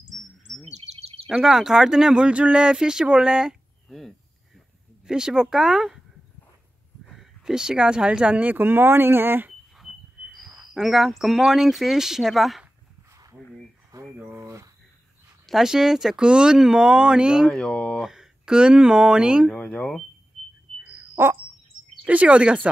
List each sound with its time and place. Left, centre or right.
0.0 s chirp: right
0.7 s bird vocalization: right
1.3 s speech: centre
7.1 s speech: centre
13.9 s a sound: centre
15.4 s speech: centre
21.1 s chirp: centre
22.0 s speech: centre